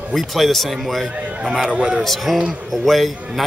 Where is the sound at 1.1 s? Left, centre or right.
Right.